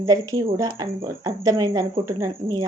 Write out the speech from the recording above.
అందరికీ కూడా అర్థమైంది అనుకుంటున్నాను. మీ.